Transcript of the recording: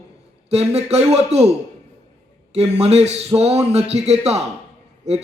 તેમને કહ્યું હતું કે મને 100 નચિકેતા.